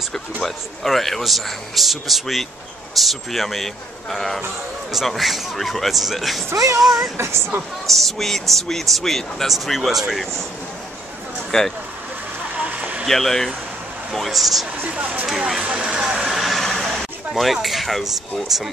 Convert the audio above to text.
Descriptive words. All right, it was super sweet, super yummy. It's not really 3 words, is it? Sweetheart! Sweet, sweet, sweet. That's 3 words for you. Okay. Yellow, moist, gooey. Mike has bought some